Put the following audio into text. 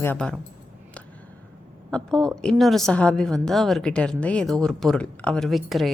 வியாபாரம். அப்போது இன்னொரு சஹாபி வந்து அவர்கிட்ட இருந்து ஏதோ ஒரு பொருள், அவர் விற்கிற